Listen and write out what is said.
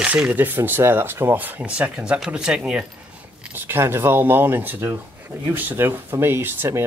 You see the difference there, that's come off in seconds. That could have taken you kind of all morning to do. It used to do. For me, it used to take me